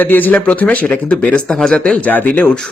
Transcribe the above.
দিয়েছিলাম প্রথমে সেটা কিন্তু বেরেস্তা ভাজা তেল, যা দিলে।